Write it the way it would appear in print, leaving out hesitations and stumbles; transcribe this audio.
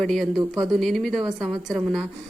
యందు 18వ సంవత్సరమున.